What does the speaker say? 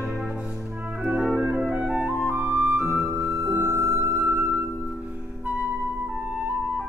(no speech)